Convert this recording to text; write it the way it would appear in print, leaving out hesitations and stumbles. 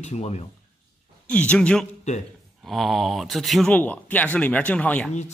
听过没有？易筋经。对。哦，这听说过，电视里面经常演。你。